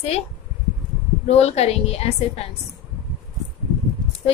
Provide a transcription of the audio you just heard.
Role करेंगे ऐसे friends. तो।